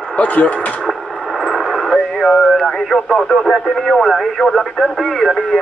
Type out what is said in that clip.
Ah tiens. Et la région de Bordeaux-Saint-Émilion, la région de l'ami Dundee, l'ami.